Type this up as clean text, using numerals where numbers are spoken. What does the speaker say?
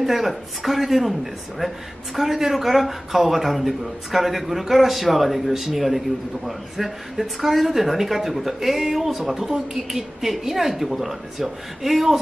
体が疲れてるんですよね。疲れてるから顔がたるんでくる、疲れてくるからシワができる、シミができるというところなんですね。で、疲れるって何かということは栄養素が届ききっていないということなんですよ。栄養素